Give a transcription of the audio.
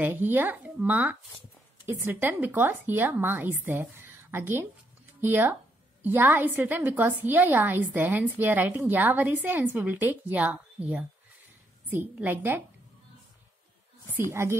Here ma is written because here ma is there. Again here ya is written because here ya is there. Hence we are writing ya varise, hence we will take ya here. See, like that. See again.